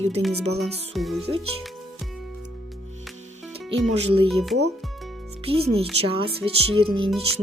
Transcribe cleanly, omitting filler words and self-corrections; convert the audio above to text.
Людині збалансують. І, можливо, в пізній час, вечірній, нічний.